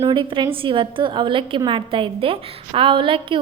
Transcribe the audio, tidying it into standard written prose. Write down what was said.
ನೋಡಿ ಫ್ರೆಂಡ್ಸ್, ಇವತ್ತು ಅವಲಕ್ಕಿ ಮಾಡ್ತಾಯಿದ್ದೆ. ಆ ಅವಲಕ್ಕಿ.